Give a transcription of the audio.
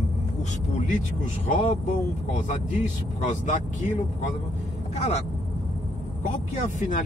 Os políticos roubam por causa disso, por causa daquilo, por causa... Cara, qual que é a finalidade?